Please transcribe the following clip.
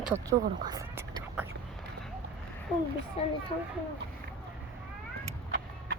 저쪽으로 가서 찍도록 하겠습니다. 미션이 성공.